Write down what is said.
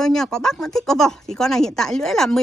Nhưng có bác vẫn thích có vỏ. Thì con này hiện tại lưỡi là